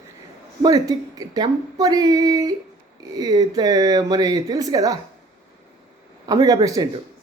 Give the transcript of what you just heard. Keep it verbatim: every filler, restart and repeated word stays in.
మరి thick temporary మరి తెలుసు కదా అమెరికా ప్రెసిడెంట్.